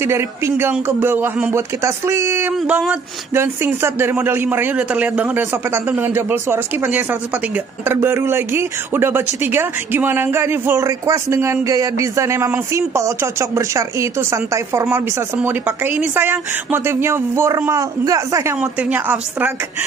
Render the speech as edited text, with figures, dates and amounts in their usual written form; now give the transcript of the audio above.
Dari pinggang ke bawah membuat kita slim banget dan singset dari model himarnya udah terlihat banget, dan sopet antum dengan double Swarovski panjangnya 143. Terbaru lagi udah batch 3, gimana enggak ini full request dengan gaya desain yang memang simple, cocok bersyari, itu santai formal, bisa semua dipakai. Ini sayang motifnya formal, enggak sayang motifnya abstrak.